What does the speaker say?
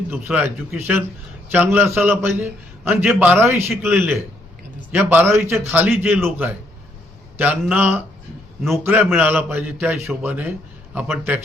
दुसरं एज्युकेशन चांगलं असायला पाहिजे आणि जे 12वी शिकलेले आहे, या 12वीच्या खाली जे लोक आहे त्यांना नोकऱ्या मिळायला पाहिजे. त्या हिशोबाने आपण टॅक्स.